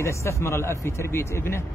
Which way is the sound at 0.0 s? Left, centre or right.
Left.